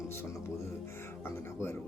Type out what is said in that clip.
சொன்னபோது அந்த நபர்